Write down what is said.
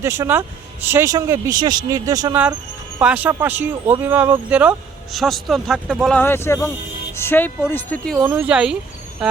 নির্দেশনা, সেই সঙ্গে বিশেষ নির্দেশনার পাশাপাশি অভিভাবকদেরও সচেতন থাকতে বলা হয়েছে এবং সেই পরিস্থিতি অনুযায়ী।